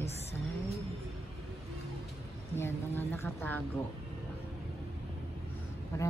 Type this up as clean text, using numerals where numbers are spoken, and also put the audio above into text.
This side. Yan, mga nakatago.